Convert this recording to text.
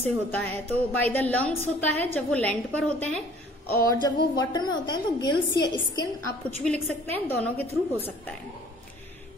से होता है? तो bye the lungs होता है जब वो लैंड पर होते हैं, और जब वो वाटर में होते हैं तो गिल्स या स्किन, आप कुछ भी लिख सकते हैं, दोनों के थ्रू हो सकता है।